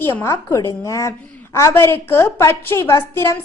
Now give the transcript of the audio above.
கொடுங்க. அவருக்கு பச்சை வஸ்திரம்.